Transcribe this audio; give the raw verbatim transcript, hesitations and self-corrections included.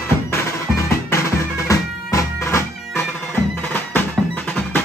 (no speech)